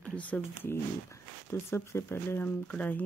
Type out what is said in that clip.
की सब्ज़ी। तो सबसे पहले हम कढ़ाई।